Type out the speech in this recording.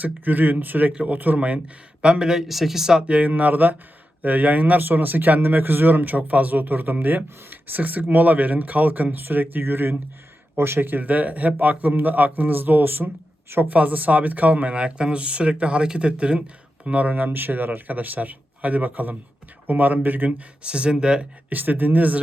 Sık yürüyün, sürekli oturmayın. Ben bile 8 saat yayınlarda yayınlar sonrası kendime kızıyorum çok fazla oturdum diye. Sık sık mola verin, kalkın, sürekli yürüyün. O şekilde hep aklınızda olsun. Çok fazla sabit kalmayın. Ayaklarınızı sürekli hareket ettirin. Bunlar önemli şeyler arkadaşlar. Hadi bakalım. Umarım bir gün sizin de istediğiniz